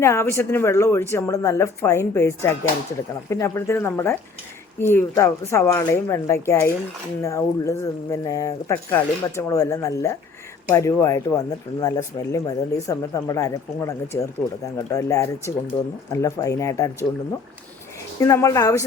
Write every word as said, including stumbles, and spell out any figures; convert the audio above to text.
പിന്നെ ആവശ്യത്തിന് വെള്ളം ഒഴിച്ച് നമ്മൾ നല്ല ഫൈൻ പേസ്റ്റാക്കി അരച്ചെടുക്കണം. പിന്നെ അപ്പോഴത്തേനും നമ്മുടെ ഈ സവാളയും വെണ്ടയ്ക്കായും ഉള്ളി പിന്നെ തക്കാളിയും പച്ചമുളകും എല്ലാം നല്ല പരുവമായിട്ട് വന്നിട്ടുണ്ട്. നല്ല സ്മെല്ലും വരുന്നുണ്ട്. ഈ സമയത്ത് നമ്മുടെ അരപ്പും കൂടെ അങ്ങ് ചേർത്ത് കൊടുക്കാം കേട്ടോ. എല്ലാം അരച്ച് കൊണ്ടുവന്നു, നല്ല ഫൈനായിട്ട് അരച്ച് കൊണ്ടുവന്നു. ഇനി നമ്മളുടെ ആവശ്യം.